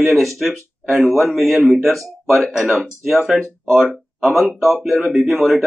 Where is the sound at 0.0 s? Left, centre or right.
Centre.